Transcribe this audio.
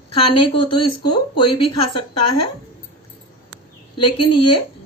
खाने को तो इसको कोई भी खा सकता है, लेकिन ये